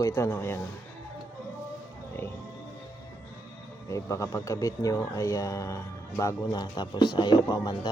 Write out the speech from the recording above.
Ito, no, ayan. Okay. Okay, baka pagkabit nyo ay bago na tapos ayaw pa umandar.